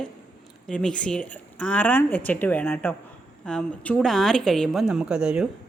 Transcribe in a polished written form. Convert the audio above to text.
ഒരു മിക്സി ആറാൻ വെച്ചിട്ട് വേണം കേട്ടോ. ചൂടാറി കഴിയുമ്പോൾ നമുക്കതൊരു